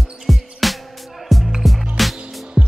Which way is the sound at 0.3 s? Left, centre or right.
Centre.